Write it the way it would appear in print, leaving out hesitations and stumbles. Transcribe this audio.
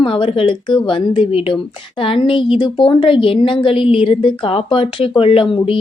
அவர்களுக்கு வந்துவிடும். தன்னை இது போன்ற எண்ணங்களில் இருந்து காப்பாற்றிக் கொள்ள முடியும்.